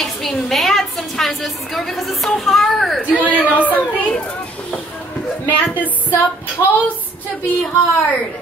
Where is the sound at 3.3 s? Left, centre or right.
Right.